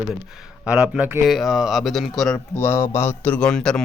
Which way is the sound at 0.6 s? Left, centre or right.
Centre.